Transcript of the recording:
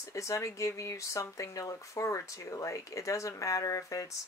It's going to give you something to look forward to. Like, it doesn't matter if it's